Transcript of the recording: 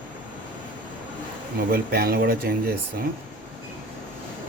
Mobile panel కూడా change చేస్తాం.